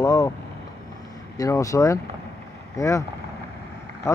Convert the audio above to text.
Hello. You know what I'm saying? Yeah.